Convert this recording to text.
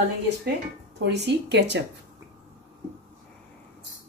डालेंगे इस पर थोड़ी सी केचप।